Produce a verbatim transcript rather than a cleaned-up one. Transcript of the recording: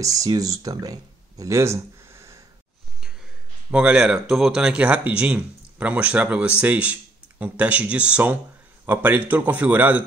Preciso também, beleza? Bom, galera, tô voltando aqui rapidinho para mostrar para vocês um teste de som. O aparelho todo configurado.